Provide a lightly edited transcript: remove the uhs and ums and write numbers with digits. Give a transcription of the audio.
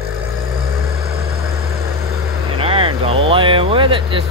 And Aaron's a laying with it, just